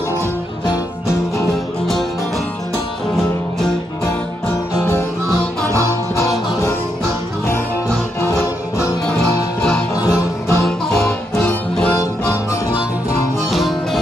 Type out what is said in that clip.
(no speech)